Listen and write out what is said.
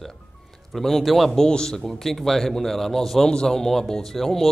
Falei, mas não tem uma bolsa, quem que vai remunerar? Nós vamos arrumar uma bolsa. E arrumou.